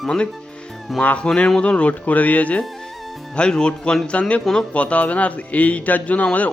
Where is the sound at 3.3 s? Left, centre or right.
Centre.